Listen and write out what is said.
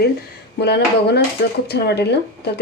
मुलांना बघूनच खूप छान वाटेल ना. तर.